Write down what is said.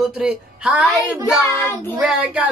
3. Hi, vlog! Welcome!